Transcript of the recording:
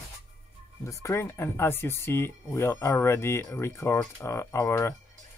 The screen, and as you see, we already record our